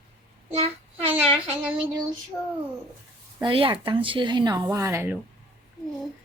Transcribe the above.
นะฮานาฮานาไม่รู้ชื่อ แล้วอยากตั้งชื่อให้น้องว่าอะไรลูก อืม